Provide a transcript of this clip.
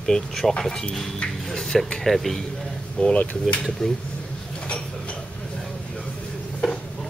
Burnt chocolatey, thick, heavy, more like a winter brew.